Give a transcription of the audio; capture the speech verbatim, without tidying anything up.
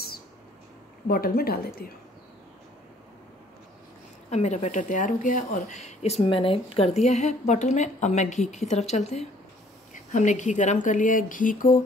Bottle में डाल देती हूँ। अब मेरा बैटर तैयार हो गया और इसमें मैंने कर दिया है बॉटल में। अब मैं घी की तरफ चलते हैं। हमने घी गरम कर लिया है। घी को।